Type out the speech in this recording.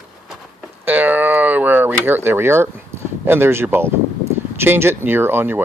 Where are we here? There we are. And there's your bulb. Change it and you're on your way.